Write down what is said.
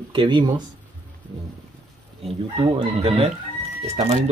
Que vimos en YouTube, en internet, es tamarindo.